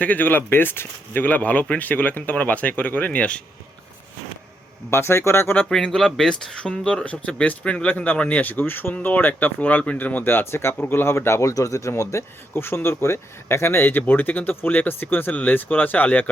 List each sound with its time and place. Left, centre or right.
0.0 s speech: left
4.9 s speech: left
5.6 s speech: centre